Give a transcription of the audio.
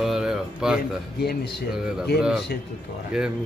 Ωραίο, πάρ' τα. Γέμισε, γέμισε το τώρα. Γέμισε.